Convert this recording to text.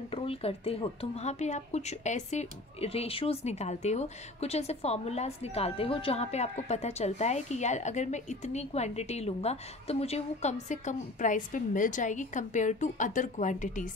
Control करते हो तो वहाँ पे आप कुछ ऐसे रेशियोज़ निकालते हो, कुछ ऐसे फार्मूलाज निकालते हो जहाँ पे आपको पता चलता है कि यार अगर मैं इतनी क्वांटिटी लूँगा तो मुझे वो कम से कम प्राइस पे मिल जाएगी compare to other quantities.